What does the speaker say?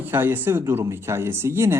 Hikayesi ve durum hikayesi. Yine.